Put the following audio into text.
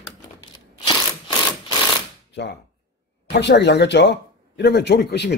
자, 확실하게 잠겼죠? 이러면 조리 끝입니다.